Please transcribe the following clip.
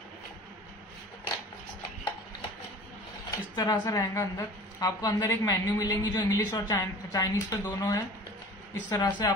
इस तरह से रहेगा अंदर। आपको अंदर एक मेन्यू मिलेंगी जो इंग्लिश और चाइनीज पे दोनों है। इस तरह से।